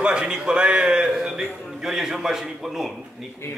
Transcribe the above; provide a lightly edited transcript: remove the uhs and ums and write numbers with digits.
Și Nicolae, Gheorghe Jurma și Nicolae, nu,